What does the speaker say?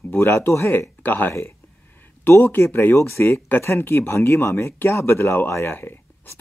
बुरा तो है कहा है। तो के प्रयोग से कथन की भंगिमा में क्या बदलाव आया है?